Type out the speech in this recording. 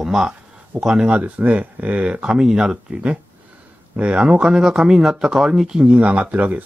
まあ、お金がですね、紙になるっていうね。あのお金が紙になった代わりに金銀が上がってるわけです。